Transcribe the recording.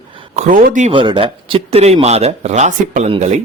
குரோதி வருட சித்திரை மாத ராசி பலன்களை.